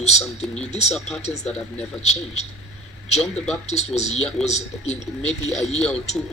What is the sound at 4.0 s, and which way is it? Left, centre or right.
Speech, left.